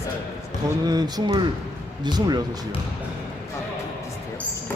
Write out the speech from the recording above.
저는 이제 26이요. 다 비슷해요?